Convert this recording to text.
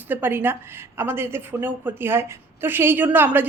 বুঝতে পারি না, আমাদের এতে ফোনেও ক্ষতি হয়। তো সেই জন্য আমরা।